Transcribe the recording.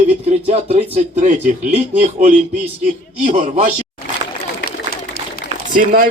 Відкриття 33-х літніх Олімпійських ігор. Ваші ці.